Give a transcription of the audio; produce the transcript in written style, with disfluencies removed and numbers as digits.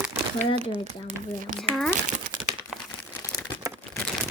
보여줘야지, 안 보여. 자.